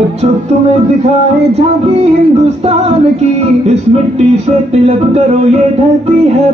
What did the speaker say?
बच्चों तुम्हें दिखाए झांकी हिंदुस्तान की, इस मिट्टी से तिलक करो ये धरती है।